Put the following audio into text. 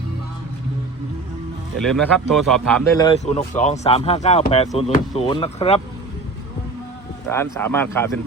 อย่าลืมนะครับ โทรสอบถามได้เลย 062-359-8000 นะครับ ร้านสามารถคาร์เซ็น